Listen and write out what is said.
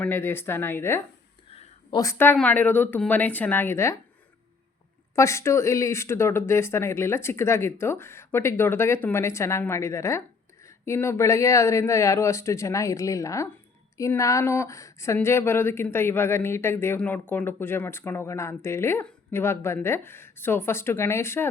ದೇವಸ್ಥಾನ ಇದೆ. ಹೊಸ್ದಾಗಿ ಮಾಡಿರೋದು ತುಂಬಾ ಚೆನ್ನಾಗಿದೆ. ಫಸ್ಟು ಇಲ್ಲಿ ಇಷ್ಟು ದೊಡ್ಡ ದೇವಸ್ಥಾನ ಇರಲಿಲ್ಲ, ಚಿಕ್ಕದಾಗಿತ್ತು. ಬಟ್ ಈಗ ದೊಡ್ಡದಾಗೆ ತುಂಬಾ ಚೆನ್ನಾಗಿ ಮಾಡಿದ್ದಾರೆ. ಇನ್ನು ಬೆಳಗ್ಗೆ ಅದರಿಂದ ಯಾರೂ ಅಷ್ಟು ಜನ ಇರಲಿಲ್ಲ. ಇನ್ನು ನಾನು ಸಂಜೆ ಬರೋದಕ್ಕಿಂತ ಇವಾಗ ನೀಟಾಗಿ ದೇವ್ರು ನೋಡಿಕೊಂಡು ಪೂಜೆ ಮಾಡಿಸ್ಕೊಂಡು ಹೋಗೋಣ ಅಂತೇಳಿ ಇವಾಗ ಬಂದೆ. So first Ganesha.